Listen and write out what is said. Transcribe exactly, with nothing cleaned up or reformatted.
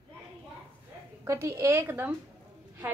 कति एकदम।